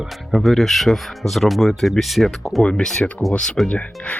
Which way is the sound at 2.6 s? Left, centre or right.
Centre.